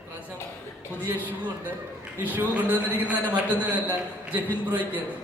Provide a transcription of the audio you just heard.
പ്രാവശ്യം പുതിയ ഷൂ ഉണ്ട്. ഈ ഷൂ കൊണ്ടുവന്നിരിക്കുന്നത് തന്നെ മറ്റൊന്നുമല്ല, ജെഫിൻ ബ്രോയ്ക്ക്.